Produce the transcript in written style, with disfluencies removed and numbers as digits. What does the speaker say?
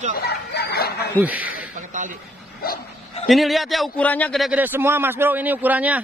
Wih. Ini lihat ya ukurannya gede-gede semua Mas Bro, ini ukurannya.